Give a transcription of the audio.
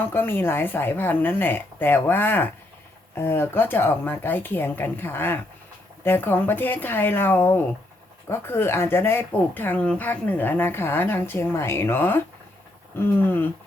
ก็มีหลายสายพันธุ์นั่นแหละ แต่ว่า ก็จะออกมาใกล้เคียงกันค่ะ แต่ของประเทศไทยเรา ก็คืออาจจะได้ปลูกทางภาคเหนือนะคะ ทางเชียงใหม่เนาะ